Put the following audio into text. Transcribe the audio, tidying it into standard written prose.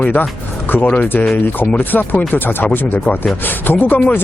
건물이다. 그거를 이제 이 건물의 투자 포인트로 잘 잡으시면 될 것 같아요. 동급 건물.